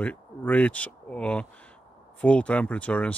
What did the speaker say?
reach full temperature in